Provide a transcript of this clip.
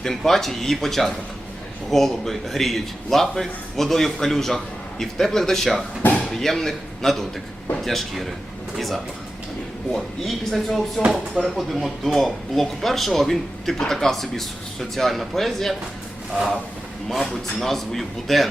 Тим паче її початок. Голуби гріють лапи водою в калюжах і в теплих дощах, приємних на дотик для шкіри і запах. От. І після цього всього переходимо до блоку першого. Він, типу, така собі соціальна поезія, мабуть, з назвою «Буденне».